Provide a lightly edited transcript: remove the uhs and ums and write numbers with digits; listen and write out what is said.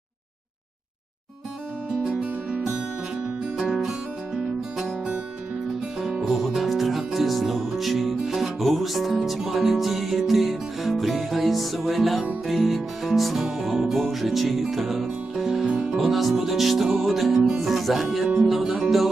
Она в тракті з ночі устать малі діти, при гайсовій лямпі слово Боже читат. У нас буде штуден заєдно на.